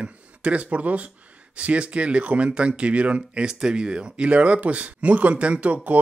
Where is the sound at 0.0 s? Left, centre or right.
Right.